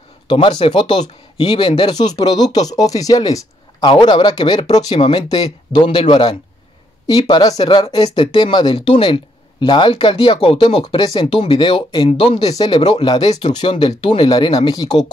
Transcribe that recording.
tomarse fotos y vender sus productos oficiales. Ahora habrá que ver próximamente dónde lo harán. Y para cerrar este tema del túnel, la alcaldía Cuauhtémoc presentó un video en donde celebró la destrucción del túnel Arena México.